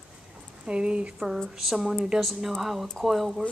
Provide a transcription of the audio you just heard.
Maybe for someone who doesn't know how a coil works.